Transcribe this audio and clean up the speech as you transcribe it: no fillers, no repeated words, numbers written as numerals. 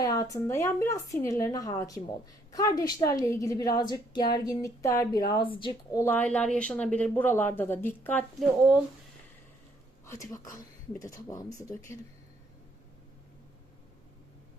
Hayatında yani biraz sinirlerine hakim ol. Kardeşlerle ilgili birazcık gerginlikler, birazcık olaylar yaşanabilir. Buralarda da dikkatli ol. Hadi bakalım, bir de tabağımızı dökelim.